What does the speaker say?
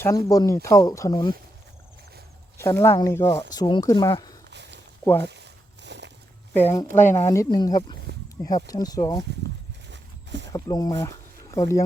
ชั้นบนนี่เท่าถนน ชั้นล่างนี่ก็สูงขึ้นมา กว่า แปลงไร่นานิดนึงครับ นี่ครับ ชั้นสอง ครับลงมาก็เลี้ยง